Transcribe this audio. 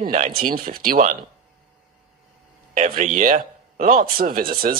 1951. Every year, lots of visitors